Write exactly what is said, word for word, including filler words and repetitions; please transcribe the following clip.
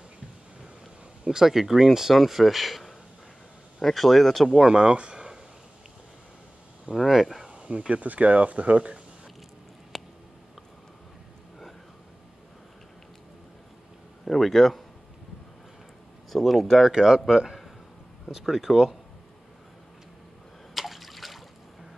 Looks like a green sunfish. Actually, that's a warmouth. All right, let me get this guy off the hook. There we go. It's a little dark out, but that's pretty cool.